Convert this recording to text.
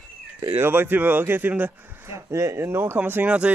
Jeg håber ikke, filmer. Okay, film det. Ja, nogen kommer senere til.